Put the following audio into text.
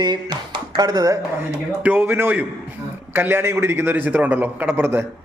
അടുത്തത് ടോവിനോയും കല്യാണിയും കൂടി ഇരിക്കുന്ന ഒരു ചിത്രം ഉണ്ടല്ലോ കടപ്പുറത്ത്.